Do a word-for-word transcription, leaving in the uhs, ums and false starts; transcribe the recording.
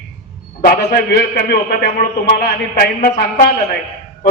दादासाहेब, वेळ कमी होता, त्यामुळे तुम्हाला आणि ताईंना सांगता आलं नाही.